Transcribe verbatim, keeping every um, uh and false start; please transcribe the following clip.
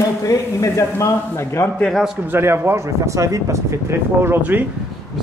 Montrer immédiatement la grande terrasse que vous allez avoir. Je vais faire ça vite parce qu'il fait très froid aujourd'hui.